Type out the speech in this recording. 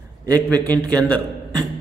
एक वेकेंट के अंदर।